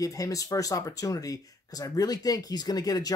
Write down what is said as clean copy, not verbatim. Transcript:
Give him his first opportunity because I really think he's going to get a job.